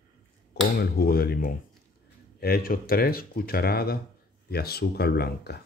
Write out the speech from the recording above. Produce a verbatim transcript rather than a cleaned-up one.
con el jugo de limón. He hecho tres cucharadas de azúcar blanca.